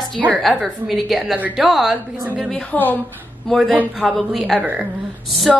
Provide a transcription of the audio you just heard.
Year ever for me to get another dog because I'm gonna be home more than probably ever. So.